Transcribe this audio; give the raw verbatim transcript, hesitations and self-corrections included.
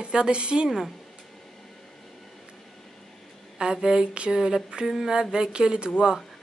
Faire des films. Avec la plume, avec les doigts.